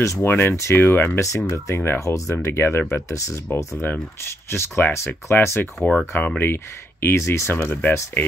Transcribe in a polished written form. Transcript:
There's 1 and 2. I'm missing the thing that holds them together, but this is both of them. Just classic, classic horror comedy. Easy, some of the best.